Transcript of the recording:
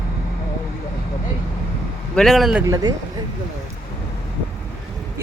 வெள்ளை கலரில் இருக்குல்ல அது?